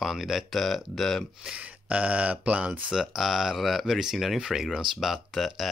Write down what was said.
Funny that the plants are very similar in fragrance, but